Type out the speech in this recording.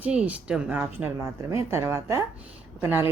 ఇష్టం, ఆప్షనల్ మాత్రమే. తర్వాత ఒక 4